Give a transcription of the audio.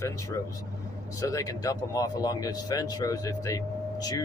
Fence rows, so they can dump them off along those fence rows if they choose.